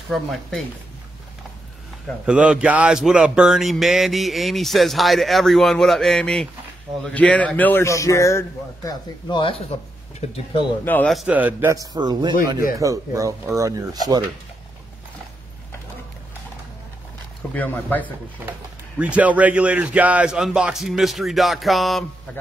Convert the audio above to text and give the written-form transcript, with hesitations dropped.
Scrub my face. Hello, guys. What up, Bernie, Mandy? Amy says hi to everyone. What up, Amy? Oh, look at Janet Miller shared. No, that's just a depiller. No, that's for lint on your coat, bro, or on your sweater. Could be on my bicycle shirt. Retail Regulators, guys. UnboxingMystery.com.